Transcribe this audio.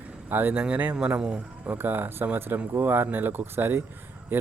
ఆ విధంగానే మనము ఒక సంవత్సరంకు 6 నెలలకు ఒకసారి.